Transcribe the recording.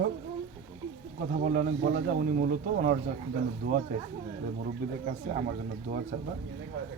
কথা বললে অনেক বলা যায়। উনি মূলত ওনার জন্য দোয়া চাইছে যে মুরব্বীদের কাছে আমার জন্য দোয়া চাইবা।